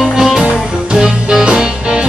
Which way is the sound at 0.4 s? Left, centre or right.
Centre.